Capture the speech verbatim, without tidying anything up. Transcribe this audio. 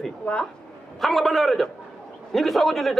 Waaw. Xam nga ban heure a jot? Ñu ngi soog a julli.